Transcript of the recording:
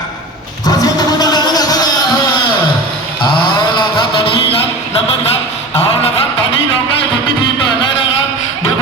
ขอเสียงตบมือดังๆให้กับท่านนายอำเภอ เอาละครับตอนนี้ครับน้ำมันครับเอาละครับตอนนี้เราใกล้ถึงพิธีเปิดแล้วนะครับเดี๋ยว